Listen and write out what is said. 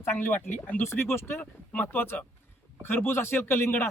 चांगली वाटली. आणि दुसरी गोष्ट महत्त्वाचं, खरबूज असेल, कलिंगड.